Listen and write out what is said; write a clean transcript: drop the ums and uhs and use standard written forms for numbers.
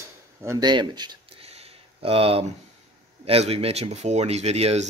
Undamaged. As we mentioned before in these videos,